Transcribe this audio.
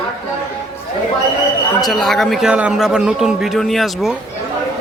ইনশাল্লাহ আগামীকাল আমরা আবার নতুন ভিডিও নিয়ে আসবো।